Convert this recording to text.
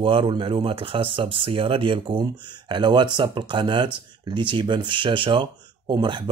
والمعلومات الخاصة بالسيارة ديالكم على واتساب القناة اللي تيبان في الشاشة، ومرحبا.